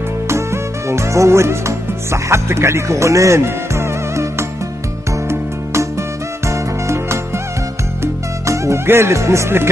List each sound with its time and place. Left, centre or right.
0.3 s music: right